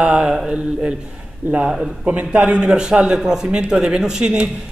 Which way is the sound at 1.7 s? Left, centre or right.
Centre.